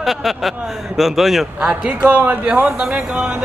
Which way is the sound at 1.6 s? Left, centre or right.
Right.